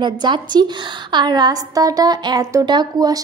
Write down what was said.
যাচ্ছি আর রাস্তাটা এতটা কুয়াশা।